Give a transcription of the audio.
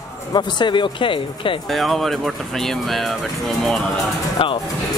Varför säger vi okej, okej? Jag har varit borta från gymmet i över 2 månader. Ja.